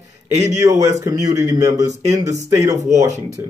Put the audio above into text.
ADOS community members in the state of Washington.